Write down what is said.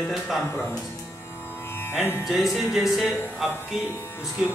हैं तानपुरा में से। एंड जैसे जैसे आपकी उसके।